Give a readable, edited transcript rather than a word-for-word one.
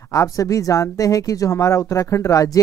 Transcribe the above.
आप सभी जानते हैं कि जो हमारा उत्तराखंड राज्य।